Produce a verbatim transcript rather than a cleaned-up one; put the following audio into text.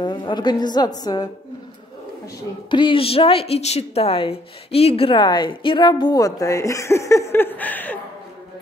Организация. Пошли. Приезжай и читай, и играй, и работай.